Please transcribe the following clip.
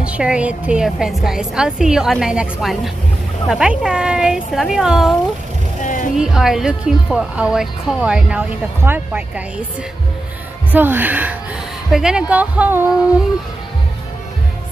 Share it to your friends, guys. I'll see you on my next one. Bye bye, guys. Love you all. We are looking for our car now in the car park, guys. So we're gonna go home.